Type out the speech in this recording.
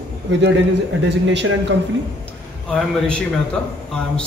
With your designation and company? I am Rishi Mehta. I am